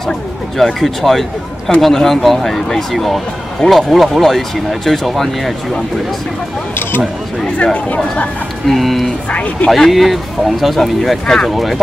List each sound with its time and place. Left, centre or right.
0.6 s speech: centre
7.7 s speech: left
8.6 s speech: centre
9.3 s speech: left
9.8 s speech: centre